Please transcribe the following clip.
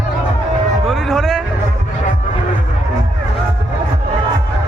দড়ি ধরে।